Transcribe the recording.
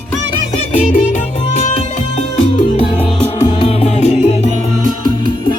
ಹರಸುತ್ತಿದೆ ನೋಡು.